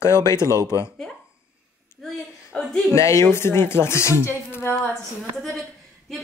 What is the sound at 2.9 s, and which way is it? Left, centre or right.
Speech, left.